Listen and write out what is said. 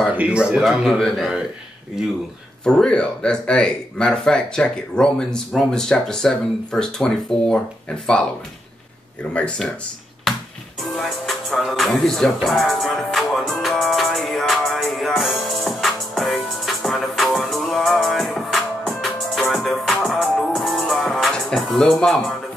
He said, I know that right. You. For real. That's, hey, matter of fact, check it. Romans chapter 7, verse 24 and following. It'll make sense. Don't get jumped on. Lil Mama.